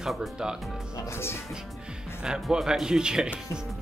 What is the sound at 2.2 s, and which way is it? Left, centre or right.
Speech, centre.